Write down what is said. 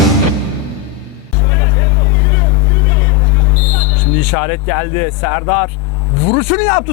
Şimdi işaret geldi. Serdar vuruşunu yaptı.